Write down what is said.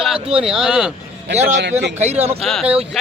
అని కైరానో.